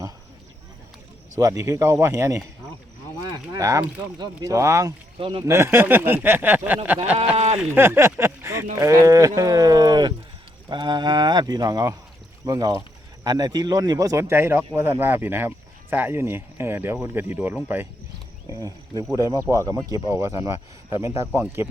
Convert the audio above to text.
สวัสดีคือเก่าบ่เหียนี่ เอามา มา สาม ส้มส้มพี่น้อง สอง ส้มน้ำกัน หนึ่ง ส้มน้ำกัน ส้มน้ำกัน ส้มน้ำกันพี่น้อง ปาดพี่น้องเอาเบิ่งเอาอันไอ้ที่ล้นนี่บ่สนใจดอกว่าซั่นว่าพี่นะครับสะอยู่นี่เออเดี๋ยวคนก็สิโดดลงไปเออหรือผู้ใดมาพ้อก็มาเก็บเอาว่าซั่นว่าถ้าแม่นตากล้องเก็บ